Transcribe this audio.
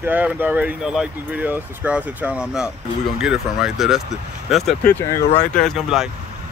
If you haven't already, you know, like this video, subscribe to the channel. I'm out. We're gonna get it from right there. That's the picture angle right there. It's gonna be like.